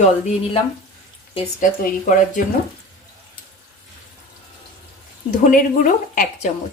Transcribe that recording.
জল দিয়ে নিলাম পেস্টটা তৈরি করার জন্য। ধনের গুঁড়ো 1 চামচ।